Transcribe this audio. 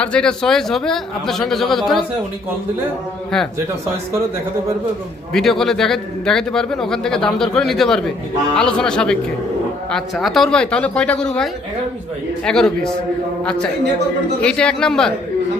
আর যেটা চয়েস হবে আপনার সঙ্গে যোগাযোগ করে আছে, উনি কল দিলে যেটা চয়েস করে দেখাতে পারবে এবং ভিডিও কলে দেখাতে পারবেন, ওখান থেকে দাম দর করে নিতে পারবে আলোচনা সাপেক্ষে। আচ্ছা আতাউর ভাই, তাহলে কয়টা গরু ভাই? 11 পিস ভাই। 11 পিস। আচ্ছা, এইটা এক নাম্বার।